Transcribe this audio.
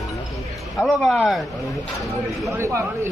હાલો ભાઈ.